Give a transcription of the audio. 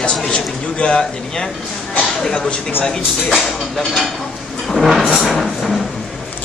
Syuting-syuting juga, jadinya ketika gue syuting lagi juga ya alhamdulillah nggak.